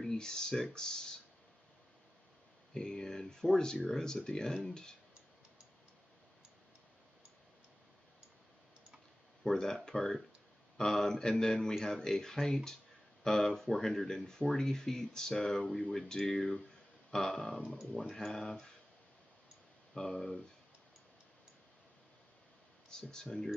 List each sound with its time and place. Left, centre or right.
0.0 s speech: centre
2.7 s speech: centre
9.4 s speech: centre
19.9 s speech: centre
22.8 s speech: centre
23.2 s speech: centre